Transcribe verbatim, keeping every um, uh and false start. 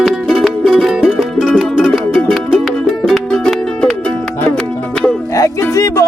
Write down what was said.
এক জীবন।